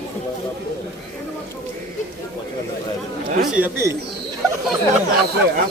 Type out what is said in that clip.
খুশি আপনি?